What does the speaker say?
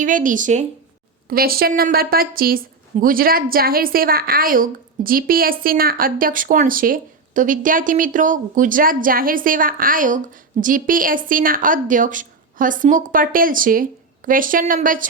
ત્રિવેદી છે. Question number 25, Gujarat જાહેર સેવા આયોગ જીપીએસસીના અધ્યક્ષ કોણ છે? તો વિદ્યાર્થી મિત્રો, ગુજરાત જાહેર સેવા આયોગ જીપીએસસીના અધ્યક્ષ હસમુખ પટેલ છે. Question number